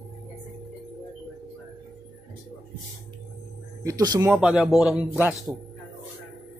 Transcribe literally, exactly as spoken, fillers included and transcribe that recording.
Biasa kita jual dua-dua. Itu semua pada borong beras tuh.